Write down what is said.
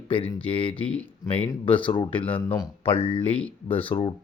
Perincheri main bus റൂട്ടിൽ നിന്നും പള്ളി ബസ് റൂട്ട്.